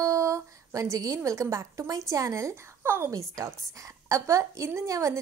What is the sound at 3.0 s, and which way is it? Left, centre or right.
A woman's voice, right.